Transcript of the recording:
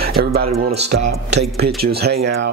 Everybody want to stop, take pictures, hang out.